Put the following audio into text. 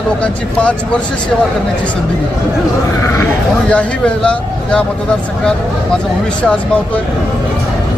लोकांची 5 वर्ष सेवा करण्याची संधी दिली. म्हणून याही वेळेला त्या मतदारसंघात माझं भविष्य आजमावतोय.